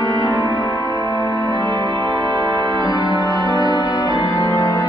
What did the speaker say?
(no speech)